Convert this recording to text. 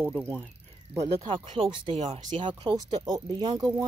Older one. But look how close they are. See how close the younger one?